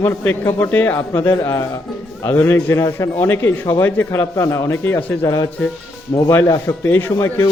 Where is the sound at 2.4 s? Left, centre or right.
Left.